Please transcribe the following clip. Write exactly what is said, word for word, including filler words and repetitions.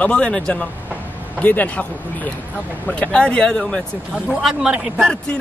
Labadeena channel geedaan xaqu ku leeyahay. Marka aad iyo aad aa u mahadsantihiin. Hadduu ag mara xitaa. Dartiina.